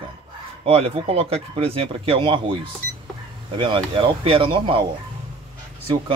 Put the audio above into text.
Olha, vou colocar aqui, por exemplo, aqui, ó, um arroz. Tá vendo? Ela opera normal, ó. Se eu